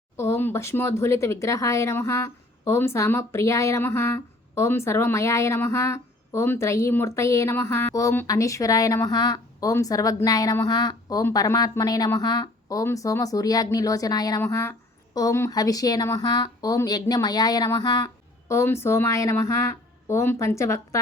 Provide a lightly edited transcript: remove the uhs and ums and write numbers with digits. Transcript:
ఓం భస్మోద్ధూలిత విగ్రహాయ నమః. ఓం సామప్రియాయ నమః. ఓం సర్వమయాయ నమః. ఓం త్రయీమూర్తయే నమః. ఓం అనీశ్వరాయ నమః. ఓం సర్వజ్ఞాయ నమః. ఓం పరమాత్మనే నమః. ఓం సోమసూర్యాగ్నిలోచనాయ నమః. ఓం హవిషే నమః. ఓం యజ్ఞమయాయ నమః. ఓం సోమాయ నమః. ఓం పంచభక్త.